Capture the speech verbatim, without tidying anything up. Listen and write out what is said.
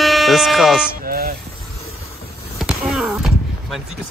Das ist krass. Mein Sieg ist